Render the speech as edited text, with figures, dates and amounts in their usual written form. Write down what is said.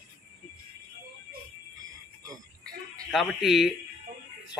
కాబట్టి.